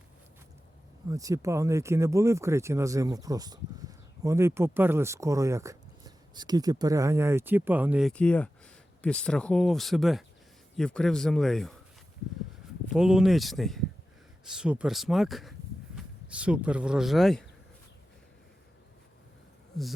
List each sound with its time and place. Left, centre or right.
1.1 s speech: centre
12.9 s speech: centre